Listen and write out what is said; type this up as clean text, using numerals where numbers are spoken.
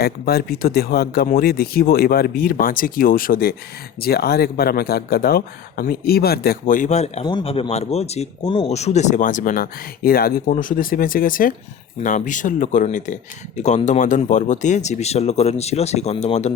একবার পিত দেহ আজ্ঞা মোরে, দেখিব এবার বীর বাঁচে কি ঔষধে। যে আর একবার আমাকে আজ্ঞা দাও, আমি এইবার দেখবো, এবার এমনভাবে মারবো যে কোনো ওষুধে সে বাঁচবে না। এর আগে কোন ওষুধে সে বেঁচে গেছে না? বিশল্যকরণীতে। গন্ধমাদন পর্বতে যে বিশল্যকরণী ছিল, সেই গন্ধমাদন।